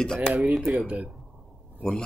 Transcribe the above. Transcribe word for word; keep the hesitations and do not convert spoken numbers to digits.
Aminiitti qabdaati. Wallahi.